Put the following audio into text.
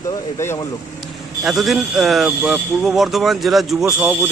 দেওয়া, এটাই আমার লক্ষ্য। এতদিন পূর্ব বর্ধমান জেলার যুব সভাপতি।